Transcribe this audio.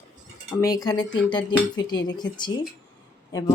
আমি এখানে 3টা ডিম ফেটিয়ে রেখেছি এবং